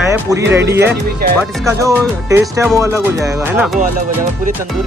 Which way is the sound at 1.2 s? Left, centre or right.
Right.